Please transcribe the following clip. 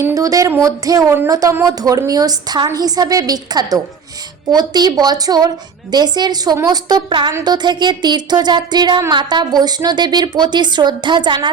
হিন্দুদের মধ্যে অন্যতম ধর্মীয় স্থান হিসাবে বিখ্যাত। প্রতি বছর দেশের সমস্ত প্রান্ত থেকে তীর্থযাত্রীরা মাতা বৈষ্ণোদেবীর প্রতি শ্রদ্ধা জানাতে।